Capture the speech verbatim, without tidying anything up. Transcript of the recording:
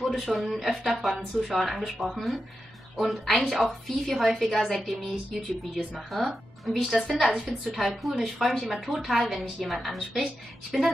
Wurde schon öfter von Zuschauern angesprochen und eigentlich auch viel, viel häufiger, seitdem ich YouTube-Videos mache. Und wie ich das finde, also ich finde es total cool und ich freue mich immer total, wenn mich jemand anspricht. Ich bin dann